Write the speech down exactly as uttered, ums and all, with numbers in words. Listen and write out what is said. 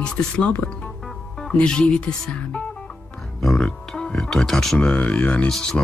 Vi ste slobodni. Ne živite sami. Dobro, to je tačno da ja nisam slobodan.